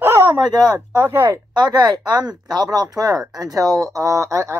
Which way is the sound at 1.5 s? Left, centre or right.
Right.